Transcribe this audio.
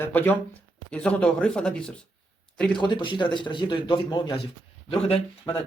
Подъём зогнутого грифа на біцепс. Три підходи по 6-10 разів до відмови м'язів. Другий день в мене.